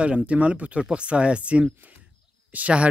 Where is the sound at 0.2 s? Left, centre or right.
Right.